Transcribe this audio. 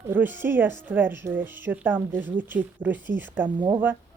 Росія стверджує, що там, де звучить російська мова,